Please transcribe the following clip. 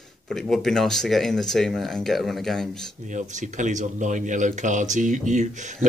But it would be nice to get in the team and get a run of games. Yeah, obviously Pelly's on 9 yellow cards. Are you